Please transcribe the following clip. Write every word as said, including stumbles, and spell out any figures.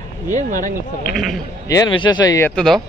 ಏನ್ ಮಾಡಂಗಿಲ್ಲ ಸರ್. ಏನು ವಿಶೇಷ ಈ ಎತ್ತದು?